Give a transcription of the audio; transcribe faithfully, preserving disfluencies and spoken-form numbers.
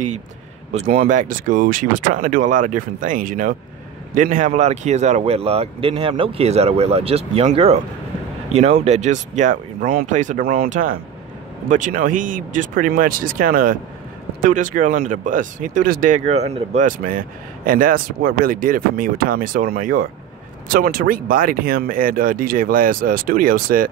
She was going back to school. She was trying to do a lot of different things, you know. Didn't have a lot of kids out of wedlock. Didn't have no kids out of wedlock. Just young girl, you know, that just got wrong place at the wrong time. But, you know, he just pretty much just kinda threw this girl under the bus. He threw this dead girl under the bus, man. And that's what really did it for me with Tommy Sotomayor. So when Tariq bodied him at, uh, D J Vlad's uh, studio set,